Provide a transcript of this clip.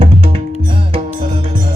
Vitthal.